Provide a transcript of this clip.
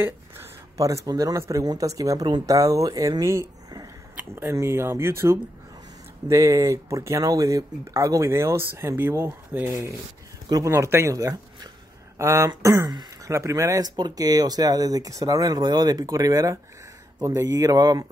Para responder unas preguntas que me han preguntado en mi YouTube de por qué ya no hago videos en vivo de grupos norteños, ¿verdad? La primera es porque, o sea, desde que cerraron el rodeo de Pico Rivera, donde allí grababa.